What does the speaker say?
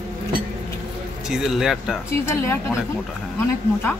চিজের লেয়ারটা অনেক মোটা, হ্যাঁ অনেক মোটা।